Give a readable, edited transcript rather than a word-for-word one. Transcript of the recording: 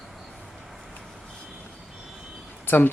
चमचा.